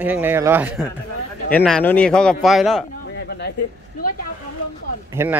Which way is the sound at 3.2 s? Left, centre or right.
Left.